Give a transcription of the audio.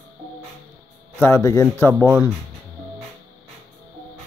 Tsara begin Chabon.